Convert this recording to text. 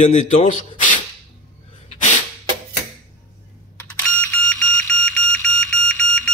Bien étanche.